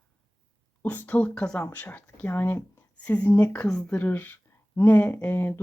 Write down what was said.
Ustalık kazanmış artık. Yani sizi ne kızdırır, ne